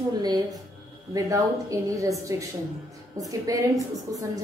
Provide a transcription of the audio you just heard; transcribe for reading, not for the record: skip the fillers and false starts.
To live without any restriction. उसके parents उसको समझा।